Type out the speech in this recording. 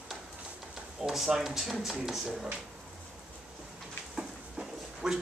Or sine 2t is 0. Which